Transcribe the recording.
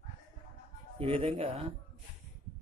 ఈ విధంగా.